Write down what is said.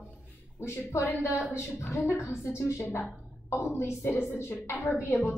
We should put in the Constitution that only citizens should ever be able.